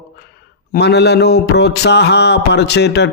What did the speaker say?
మనలను ప్రోత్సాహపరిచేట.